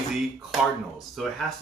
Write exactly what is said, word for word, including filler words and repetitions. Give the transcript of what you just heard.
Cardinals. So it has